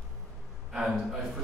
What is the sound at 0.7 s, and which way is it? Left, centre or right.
Speech, centre.